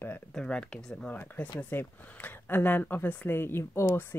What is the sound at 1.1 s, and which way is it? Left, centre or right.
Speech, left.